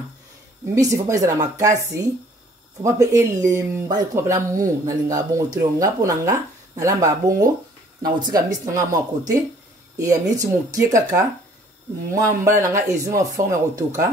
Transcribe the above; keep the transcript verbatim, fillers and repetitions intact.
Mbisi faut pas ezala makasi, faut pas mpe elemba, ekoma mpena mu. Nalingaka bongo te. Nga mpo na nga nalambaka bongo, nakotika mbisi na nga mwa kote e ya miniti mokie kaka, mwa mbala na nga ezwi mwa forme ya kotoka.